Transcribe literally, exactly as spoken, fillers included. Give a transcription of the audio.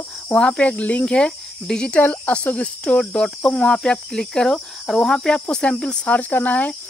वहाँ पे एक लिंक है digital Ashok store dot com, वहाँ पे आप क्लिक करो और वहाँ पे आपको सैम्पल सर्च करना है।